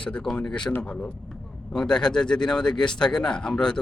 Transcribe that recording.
সাথে কমিউনিকেশনও ভালো। এবং দেখা যায় যেদিন আমাদের গেস্ট থাকে না, আমরা হয়তো।